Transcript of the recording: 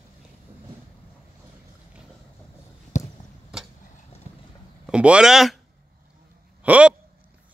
Vambora! Hop!